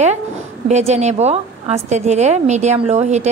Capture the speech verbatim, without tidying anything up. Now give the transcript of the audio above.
ভেজে নেব আস্তে ধীরে মিডিয়াম লো হিটে।